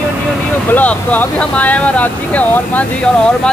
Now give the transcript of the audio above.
New blog. तो अभी हम आए हैं रांची के ओरमांझी, और।